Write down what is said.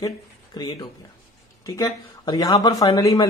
Create हो गया, ठीक है। और यहां पर फाइनली मैं।